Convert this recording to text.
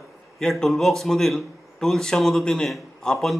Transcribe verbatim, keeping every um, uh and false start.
या टूलबॉक्समधील टूल्सच्या मदतीने आपण.